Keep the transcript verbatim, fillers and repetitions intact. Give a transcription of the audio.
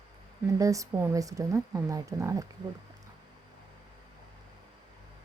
എന്നിട്ട് സ്പൂൺ വെച്ചിട്ടൊന്ന് നന്നായിട്ടൊന്ന് ഇളക്കി കൊടുക്കുക.